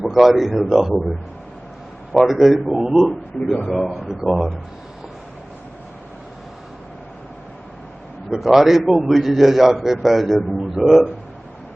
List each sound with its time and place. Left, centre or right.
0.0 s a man's voice: centre
2.1 s a man's voice: centre
3.7 s a man's voice: centre
8.3 s a man's voice: centre